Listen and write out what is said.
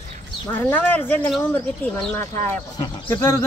मारे 90 रे जिले में उम्र कितनी मन माथा आया को। कितने?